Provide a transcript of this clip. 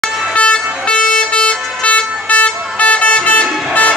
(no speech)